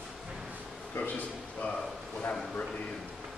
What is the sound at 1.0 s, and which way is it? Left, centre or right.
Speech, left.